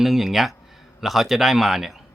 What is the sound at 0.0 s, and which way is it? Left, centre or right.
Speech, centre.